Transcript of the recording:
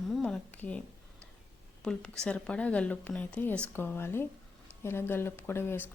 మనకి పులుపుకి సరిపడా గల్లుప్పునైతే వేసుకోవాలి. ఇలా గల్లుప్పు కూడా వేసుకుని.